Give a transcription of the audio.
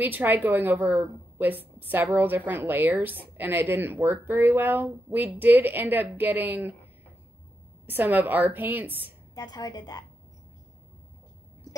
We tried going over with several different layers and it didn't work very well. We did end up getting some of our paints. That's how I did that.